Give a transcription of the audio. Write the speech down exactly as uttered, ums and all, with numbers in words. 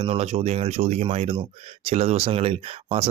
എന്നുള്ള ചോദ്യങ്ങൾ ചോദിക്കുമായിരുന്നു. ചില ദിവസങ്ങളിൽ.